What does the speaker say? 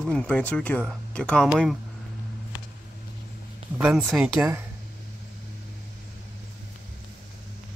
Une peinture qui a quand même 25 ans.